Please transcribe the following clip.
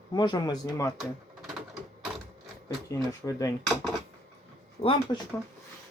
Можемо знімати спокійно, швиденько лампочку.